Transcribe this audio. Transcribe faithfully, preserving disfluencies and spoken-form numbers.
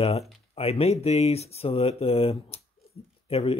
Uh, I made these so that the every.